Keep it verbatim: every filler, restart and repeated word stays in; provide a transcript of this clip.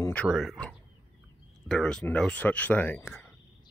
True. There is no such thing.